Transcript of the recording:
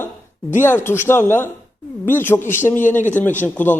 Diğer tuşlarla birçok işlemi yerine getirmek için kullanılıyor.